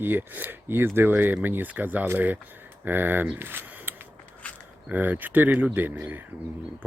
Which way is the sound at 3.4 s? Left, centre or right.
Right.